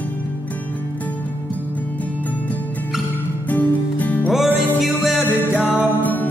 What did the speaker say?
Or if you ever doubt.